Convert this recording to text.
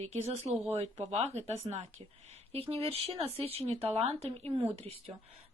Які заслуговують поваги та знаті. Їхні вірші насичені талантом і мудрістю.